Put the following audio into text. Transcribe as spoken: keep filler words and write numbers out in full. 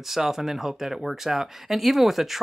Itself and then hope that it works out. And even with a